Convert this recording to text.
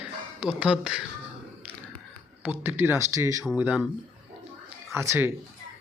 অর্থাৎ প্রত্যেকটি রাষ্ট্রে সংবিধান আছে।